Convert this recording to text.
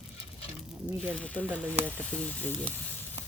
মিডিয়ার বোতলটা লইয়া একটা ফ্রিজ লইয়া।